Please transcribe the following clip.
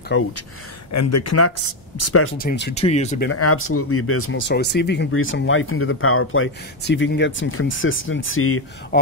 Coach. And the Canucks special teams for 2 years have been absolutely abysmal. So see if you can breathe some life into the power play, see if you can get some consistency.